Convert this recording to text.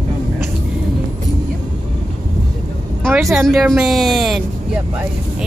Where's Enderman? Yep, I.